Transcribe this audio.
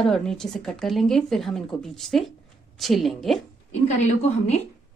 और नीचे से कट कर लेंगे, फिर हम इनको बीच से छील लेंगे। इन करेलों को हमने